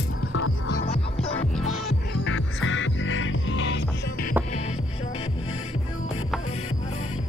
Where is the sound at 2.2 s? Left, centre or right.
Left.